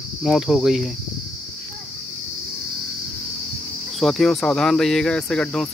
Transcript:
मौत हो गई है। साथियों सावधान रहिएगा ऐसे गड्ढों से।